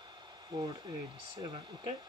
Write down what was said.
487. Okay.